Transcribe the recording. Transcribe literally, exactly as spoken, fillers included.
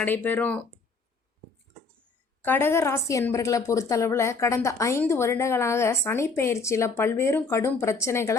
நடைபெறும். கடக ராசி அன்பர்களை பொறுத்தளவில் கடந்த ஐந்து வருடங்களாக சனி பெயர்ச்சியில் பல்வேறு கடும் பிரச்சனைகளை.